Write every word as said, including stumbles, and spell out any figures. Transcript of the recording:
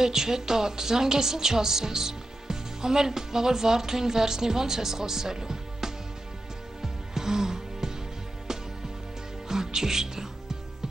Չէ, տատ, զանգես ինչ ասես։ Համ էլ բա որ Վարդուհին վերցնի, ոնց ես խոսելու։ Հա։ Հա, ճիշտ է։